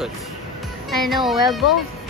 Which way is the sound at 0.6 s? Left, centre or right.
Centre.